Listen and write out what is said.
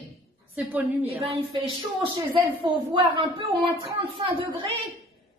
C'est pas une lumière. Eh ben, il fait chaud chez elle, faut voir un peu, au moins 35 degrés.